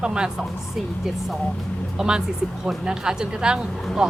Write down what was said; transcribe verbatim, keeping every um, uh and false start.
ประมาณ สองสี่เจ็ดสอง ประมาณ สี่สิบ คนนะคะ จนกระทั่งก่อ